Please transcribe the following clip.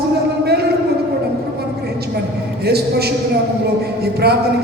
ఆశీర్వాదాలు, మేలులు పొందుకోవడానికి కృప అనుగ్రహించమని యేసు పరిశుద్ధ నామములో ఈ ప్రార్థన.